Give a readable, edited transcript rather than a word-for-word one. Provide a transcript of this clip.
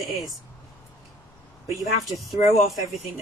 It is. But you have to throw off everything.